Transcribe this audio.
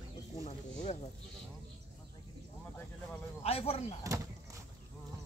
আয় পড়েন না।